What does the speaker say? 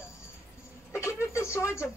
The kid with the swords.